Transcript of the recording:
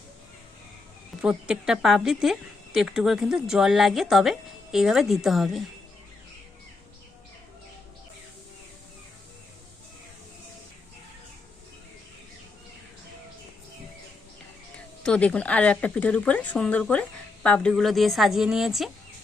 প্রত্যেকটা পাপড়িতে তো একটু করে কিন্তু জল লাগিয়ে তবে এইভাবে দিতে হবে। তো দেখুন আরও একটা পিঠের উপরে সুন্দর করে পাপড়িগুলো দিয়ে সাজিয়ে নিয়েছি।